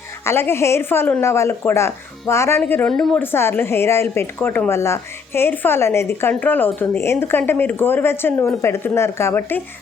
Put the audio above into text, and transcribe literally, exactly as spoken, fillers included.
అలాగే hair fall ఉన్న వాళ్ళకు కూడా వారానికి రెండు మూడు సార్లు హెయిర్ ఆయిల్ పెట్టుకోవటం వల్ల హెయిర్ ఫాల్ అనేది కంట్రోల్ అవుతుంది. ఎందుకంటే మీరు గోరువెచ్చని నూనె పెడుతున్నారు కాబట్టి.